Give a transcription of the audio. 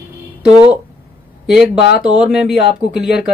तो एक बात और मैं भी आपको क्लियर कर।